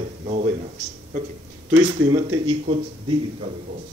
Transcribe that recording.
Na ovaj način. Ok. To isto imate i kod digitalnih.